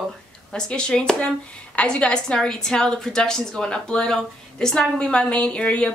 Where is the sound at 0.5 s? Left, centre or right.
Centre.